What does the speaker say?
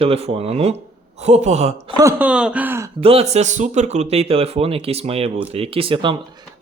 Телефон. А ну. Хопа! Ха-ха! Да, це супер крутий телефон якийсь має бути. Якийсь я там.